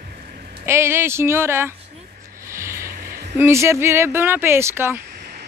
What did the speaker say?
Ehi, lei signora? Mi servirebbe una pesca.